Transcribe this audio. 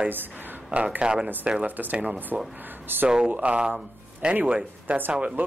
Cabinets there left a stain on the floor. So anyway, that's how it looks.